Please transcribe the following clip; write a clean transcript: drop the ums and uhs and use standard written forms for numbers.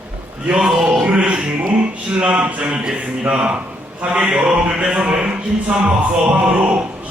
이어서 오늘의 주인공 신랑 입장이 있겠습니다. 하객 여러분들께서는 힘찬 박수와 환호로.